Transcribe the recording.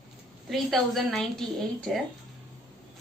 3098.